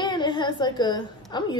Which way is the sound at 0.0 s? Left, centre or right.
Centre.